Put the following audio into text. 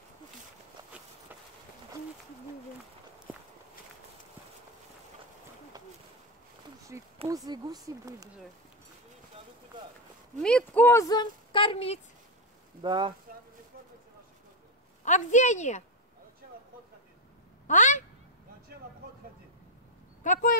Гуси были. Слушай, козы, гуси были же. Мы козам кормить. Да. А где они? А? Зачем обход ходить? Какой?